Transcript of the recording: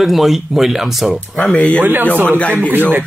Rek mooy li am solo. Waaw, mais mooy li am solo, kenn ku ci nekk.